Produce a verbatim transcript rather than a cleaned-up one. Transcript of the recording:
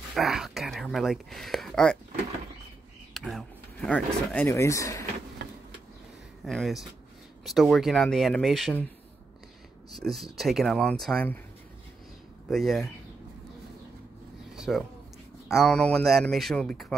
Ah, God, I hurt my leg. All right. No. All right. So, anyways, anyways, I'm still working on the animation. It's, it's taking a long time, but yeah. So, I don't know when the animation will be